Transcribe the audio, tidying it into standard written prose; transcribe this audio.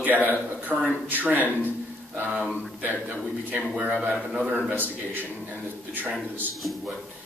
At a current trend that we became aware of out of another investigation, and the trend is what